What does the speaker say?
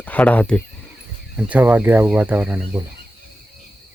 7:30 અને 6 વાગે આવું વાતાવરણ. બોલો.